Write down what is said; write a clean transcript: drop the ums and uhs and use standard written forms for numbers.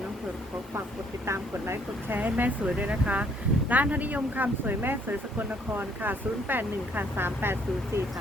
น้องสวยขอฝากกดติดตามกดไลค์กดแชร์ให้แม่สวยด้วยนะคะ ร้านธนิยมคำสวยแม่สวยสกลนครค่ะ 081 ค่ะ 3804